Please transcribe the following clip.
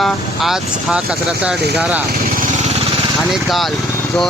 आज हा कचऱ्याचा ढिगारा आणि काल जो.